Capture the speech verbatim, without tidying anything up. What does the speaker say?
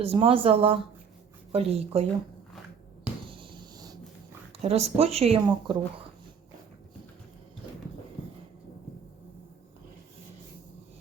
Змазала олійкою. Розкочуємо круг.